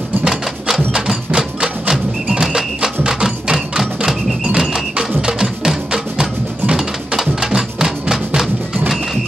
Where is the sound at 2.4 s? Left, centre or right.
Centre.